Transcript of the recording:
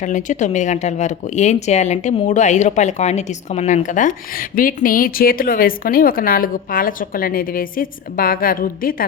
నుంచి 9 గంటల వరకు ఏం చేయాలంటే 3 5 రూపాయల కాయిన్ని తీసుకోమన్నాను కదా, వీటిని చేతిలో వేసుకొని ఒక 4 పాల చుక్కలు అనేది వేసి బాగా రుద్ది.